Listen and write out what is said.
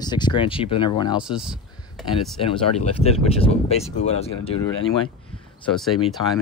6 grand cheaper than everyone else's, and it was already lifted, which is basically what I was going to do to it anyway. So it saved me time.